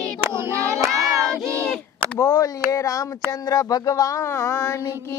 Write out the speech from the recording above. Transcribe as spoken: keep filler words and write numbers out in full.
ધૂન લાગી. બોલીએ રામચંદ્ર ભગવાન કી.